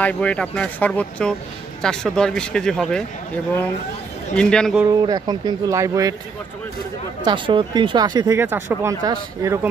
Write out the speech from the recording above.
Live weight আপনার সর্বোচ্চ 410-20 KG হবে এবং ইন্ডিয়ান গরুর এখন কিন্তু লাইভ ওয়েট 380 থেকে 450 এরকম।